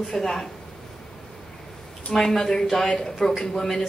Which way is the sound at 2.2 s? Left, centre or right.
Centre.